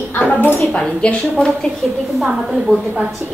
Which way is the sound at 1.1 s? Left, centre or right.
Centre.